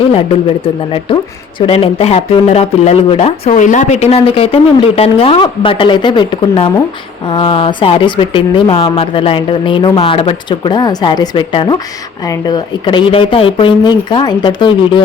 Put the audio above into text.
లడ్డూలు పెడుతుంది అన్నట్టు. చూడండి ఎంత హ్యాపీ ఉన్నారో ఆ పిల్లలు కూడా. సో ఇలా పెట్టినందుకైతే మేము రిటర్న్గా బట్టలు అయితే పెట్టుకున్నాము. శారీస్ పెట్టింది మా మరదలు, అండ్ నేను మా ఆడపడుచుకు కూడా శారీస్ పెట్టాను. అండ్ ఇక్కడ ఇదైతే అయిపోయింది. ఇంకా ఇంతటితో ఈ వీడియో.